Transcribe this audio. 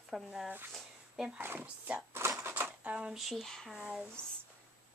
From the vampires. So, she has.